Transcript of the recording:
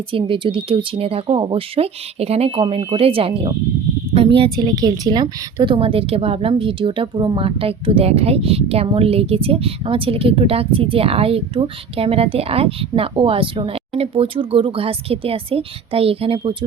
চিনবে? যদি কেউ চিনে থাকো অবশ্যই এখানে কমেন্ট করে জানিও। আমি আর ছেলে খেলছিলাম, তো তোমাদেরকে ভাবলাম ভিডিওটা পুরো মাঠটা একটু দেখাই কেমন লেগেছে। আমার ছেলেকে একটু ডাকছি যে আয় একটু ক্যামেরাতে আয়, না ও আসলো না। এখানে প্রচুর গরু ঘাস খেতে আসে, তাই এখানে প্রচুর।